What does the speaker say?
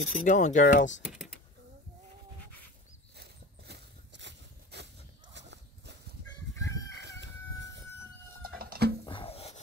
Keep it going, girls.